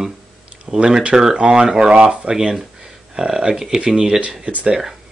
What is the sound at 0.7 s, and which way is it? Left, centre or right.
Speech, centre.